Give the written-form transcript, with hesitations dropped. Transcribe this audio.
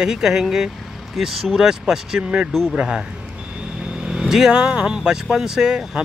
यही कहेंगे कि सूरज पश्चिम में डूब रहा है। जी हाँ, हम बचपन से।